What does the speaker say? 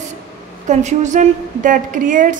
Confusion that creates.